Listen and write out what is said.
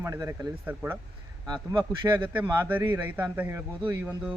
ಮಾಡಿದ್ದಾರೆ ಖಲೀಲ್ ಸರ್ ಕೂಡ. ತುಂಬ ಖುಷಿಯಾಗುತ್ತೆ. ಮಾದರಿ ರೈತ ಅಂತ ಹೇಳ್ಬೋದು ಈ ಒಂದು.